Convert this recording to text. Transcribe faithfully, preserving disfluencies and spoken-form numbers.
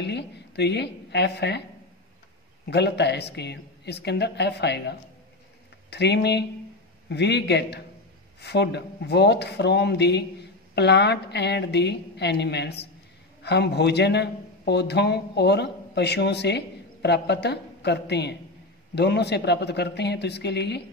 लिए, तो ये एफ है, गलत है, इसके इसके अंदर एफ आएगा। थ्री में we get food both from the plant and the animals, हम भोजन पौधों और पशुओं से प्राप्त करते हैं, दोनों से प्राप्त करते हैं, तो इसके लिए।